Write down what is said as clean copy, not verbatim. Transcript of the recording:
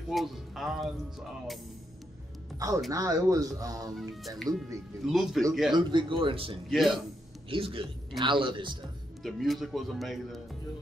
What was it, Hans? Oh no, it was that Ludwig dude. Ludwig, yeah. Ludwig Göransson. Yeah. He's good. I love his stuff. The music was amazing.